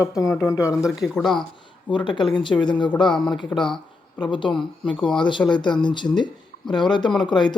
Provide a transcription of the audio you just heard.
వ్యాప్తంగా ఉన్నటువంటి వారందరికీ కూడా ఊరట కలిగించే విధంగా కూడా మనకి ఇక్కడ ప్రభుత్వం మీకు ఆదేశాలు అయితే అందించింది. మరి ఎవరైతే మనకు రైతు